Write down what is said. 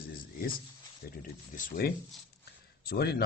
Is let me do it this way. So what it